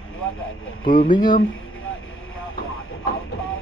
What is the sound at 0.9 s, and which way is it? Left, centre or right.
Speech, left.